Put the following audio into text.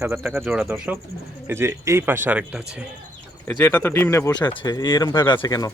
1000 টাকা জোড়া দর্শক। এই যে এই পাশে আরেকটা আছে, এই যে এটা তো ডিম নিয়ে বসে আছে, এরকম ভাবে আছে কেন?